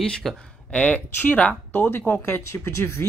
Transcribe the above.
É tirar todo e qualquer tipo de